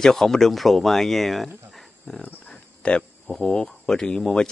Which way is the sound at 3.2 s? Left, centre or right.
Centre.